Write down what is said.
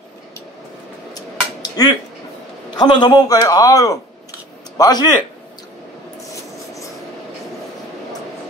한번 더 먹어볼까요? 아유, 맛이.